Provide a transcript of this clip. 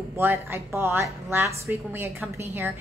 What I bought last week when we had company here.